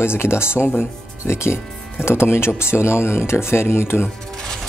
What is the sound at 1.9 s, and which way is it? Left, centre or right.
Speech, left.